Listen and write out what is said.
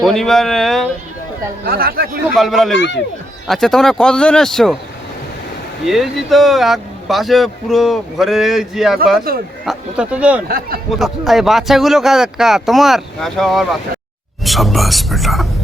শনিবারে সকালবেলা লেগেছি। আচ্ছা, তোমরা কতজন এসছো? এই তো এক বাসে পুরো ভরে গেছি, এক বাস। 75 জন। এই বাচ্চাগুলো তোমার? হ্যাঁ, সব আমার বাচ্চা। शाबाश बेटा।